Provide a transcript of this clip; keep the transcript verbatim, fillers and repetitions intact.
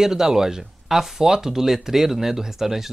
Da loja. A foto do letreiro, né, do restaurante.